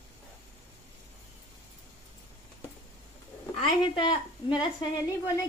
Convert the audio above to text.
आए हैं तो मेरा सहेली बोले।